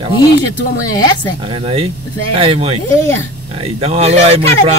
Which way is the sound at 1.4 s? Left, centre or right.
Centre.